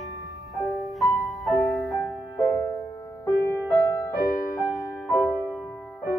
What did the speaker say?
(no speech)